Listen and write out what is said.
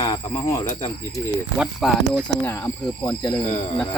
ก็มาฮอดแล้วตั้ง GPS วัดป่าโนนสง่าอำเภอพรเจริญนะค